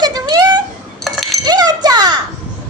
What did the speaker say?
তুমি কি খাচ্ছ?